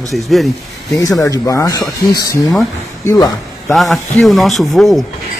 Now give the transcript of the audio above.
Vocês verem, tem esse andar de baixo, aqui em cima e lá, tá? Aqui o nosso voo.